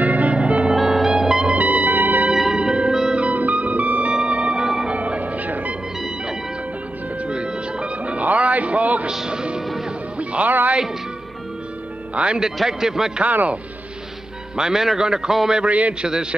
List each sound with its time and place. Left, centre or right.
0.0 s music: right
0.7 s music: centre
1.5 s music: right
2.3 s music: centre
3.2 s music: right
4.6 s music: centre
4.9 s music: right
7.2 s music: centre
9.1 s music: centre
12.2 s a man's voice: centre
13.2 s a man's voice: right
14.6 s a man's voice: centre
15.6 s a man's voice: right